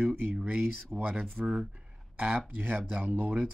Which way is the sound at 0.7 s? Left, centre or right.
Centre.